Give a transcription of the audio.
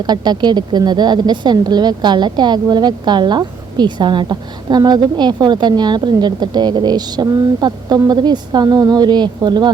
കട്ടാക്കി എടുക്കുന്നത് അതിന്റെ സെൻറ്ററിൽ വെക്കാനുള്ള ടാഗ് പോലെ വെക്കാനുള്ള പീസാണ് കേട്ടോ. നമ്മളതും A4 തന്നെയാണ് പ്രിന്റ് എടുത്തിട്ട് ഏകദേശം 19 പീസാന്ന് തോന്നുന്നു ഒരു A4-ൽ.